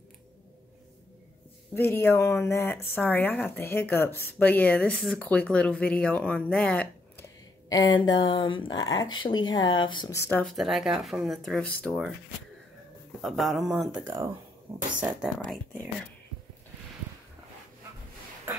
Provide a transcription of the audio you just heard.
Video on that. Sorry, I got the hiccups. But yeah, this is a quick little video on that. And I actually have some stuff that I got from the thrift store about a month ago. I'll set that right there.